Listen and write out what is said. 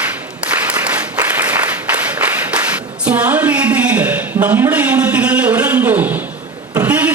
So ആ രീതിയിൽ നമ്മുടെ യൂണിറ്റുകളിലെ ഒരംഗവും പ്രത്യേകിച്ച്.